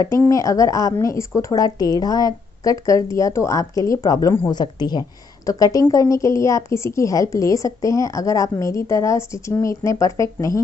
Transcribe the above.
Cutting में अगर आपने इसको थोड़ा टेढ़ा कट कर दिया तो आपके लिए प्रॉब्लम हो सकती है। तो कटिंग करने के लिए आप किसी की हेल्प ले सकते हैं अगर आप मेरी तरह स्टिचिंग में इतने परफेक्ट नहीं।